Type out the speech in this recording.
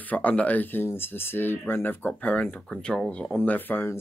For under 18s to see when they've got parental controls on their phones.